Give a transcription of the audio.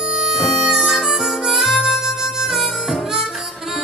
(no speech)